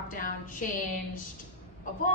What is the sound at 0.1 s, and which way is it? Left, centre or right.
Music, left.